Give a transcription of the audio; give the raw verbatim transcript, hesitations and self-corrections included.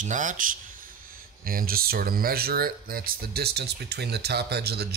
Notch and just sort of measure it. That's the distance between the top edge of the